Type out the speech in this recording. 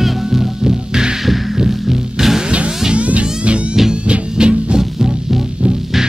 (no speech)